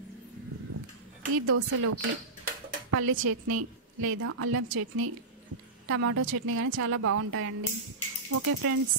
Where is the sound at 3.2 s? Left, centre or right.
Right.